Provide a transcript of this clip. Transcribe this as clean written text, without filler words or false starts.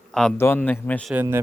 А донних ми ще не.